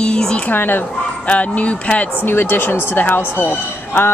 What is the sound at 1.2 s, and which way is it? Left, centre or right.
Speech, left.